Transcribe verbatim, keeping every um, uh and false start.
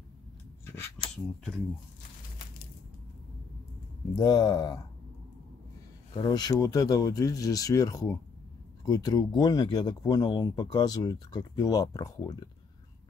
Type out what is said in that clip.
Я посмотрю. Да. Короче, вот это вот, видите, сверху такой треугольник, я так понял, он показывает, как пила проходит.